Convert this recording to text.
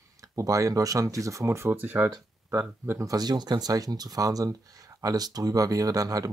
Wobei in Deutschland diese 45 halt dann mit einem Versicherungskennzeichen zu fahren sind. Alles drüber wäre dann halt im